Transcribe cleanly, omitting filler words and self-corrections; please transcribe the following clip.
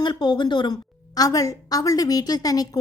പോകുന്തോറും അവൾ അവളുടെ വീട്ടിൽ തന്നെ.